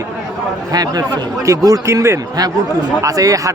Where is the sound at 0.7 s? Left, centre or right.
Right.